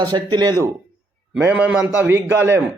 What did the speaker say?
శక్తి లేదు, మేమేమంతా వీక్గా లేం.